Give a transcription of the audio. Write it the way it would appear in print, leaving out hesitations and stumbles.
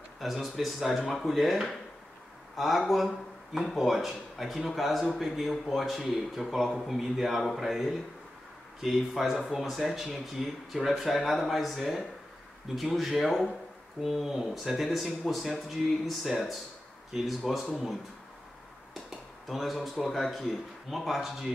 Nós vamos precisar de uma colher, água e um pote. Aqui no caso eu peguei o pote que eu coloco comida e água para ele, que faz a forma certinha aqui, que o Reptile nada mais é do que um gel com 75% de insetos, que eles gostam muito. Então nós vamos colocar aqui uma parte de